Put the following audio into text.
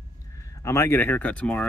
I might get a haircut tomorrow.